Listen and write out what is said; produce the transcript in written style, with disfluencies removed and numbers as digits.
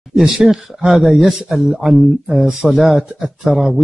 يا شيخ، هذا يسأل عن صلاة التراويح.